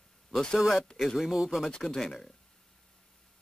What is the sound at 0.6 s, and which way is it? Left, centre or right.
Speech, centre.